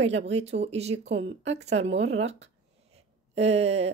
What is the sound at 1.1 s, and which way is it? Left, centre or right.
Speech, right.